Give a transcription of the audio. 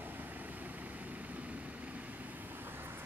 (no speech)